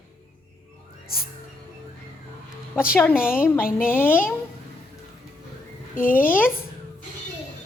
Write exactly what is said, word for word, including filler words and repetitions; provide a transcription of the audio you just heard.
What's your name? My name is?